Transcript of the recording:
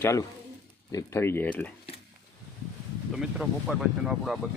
ચાલુ એક ઠરી જાય એટલે. તો મિત્રો, બપોર પછીનો આપણો આ બગીચો.